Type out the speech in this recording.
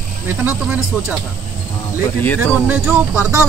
इतना तो मैंने सोचा था। लेकिन हाँ, ये तो फिर उनने जो पर्दा।